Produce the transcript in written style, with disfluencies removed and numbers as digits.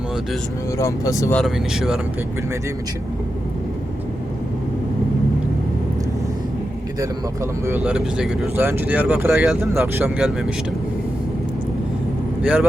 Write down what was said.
Mı, düz mü, rampası var mı, inişi var mı pek bilmediğim için. Gidelim bakalım, bu yolları biz de görüyoruz. Daha önce Diyarbakır'a geldim de akşam gelmemiştim. Diyarbakır.